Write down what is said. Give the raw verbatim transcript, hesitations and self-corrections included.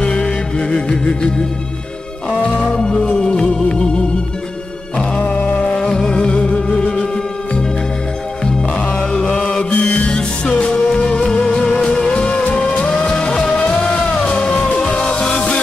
Baby, I know I, I love you so.